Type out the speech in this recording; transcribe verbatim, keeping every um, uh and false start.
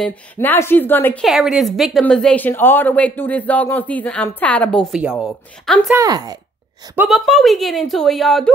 Now she's gonna carry this victimization all the way through this doggone season. I'm tired of both of y'all. I'm tired. But before we get into it, y'all, do